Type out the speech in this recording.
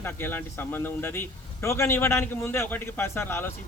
నాకు ఎలాంటి సంబంధం ఉండదు. టోకెన్ ఇవ్వడానికి ముందే ఒకటికి 10 సార్లు ఆలోచించి.